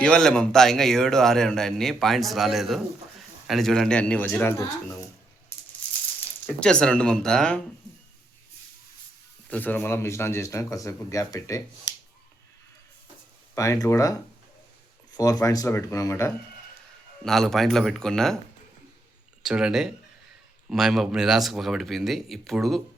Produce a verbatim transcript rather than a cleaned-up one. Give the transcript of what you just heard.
ఇవ్వలే మమతా, ఇంకా ఏడు ఆరే ఉన్నాయి, అన్ని పాయింట్స్ రాలేదు. అని చూడండి, అన్ని వజ్రాలు తెచ్చుకున్నాము. చెక్ చేస్తానండి మమతా. చూసారా, మళ్ళీ మిషన్ ఆన్ చేసిన, కొంతసేపు గ్యాప్ పెట్టి పాయింట్లు కూడా ఫోర్ పాయింట్స్లో పెట్టుకున్నామట. నాలుగు పాయింట్లో పెట్టుకున్నా. చూడండి, మా అమ్మ నిరాశ పడిపోయింది ఇప్పుడు.